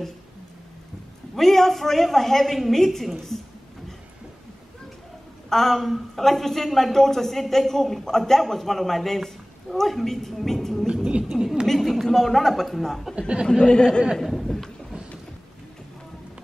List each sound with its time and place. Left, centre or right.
1.3 s a woman's voice: centre
5.5 s a woman's voice: centre
11.2 s a sound: centre
11.6 s a woman's voice: centre
13.5 s speech: centre
14.2 s a sound: centre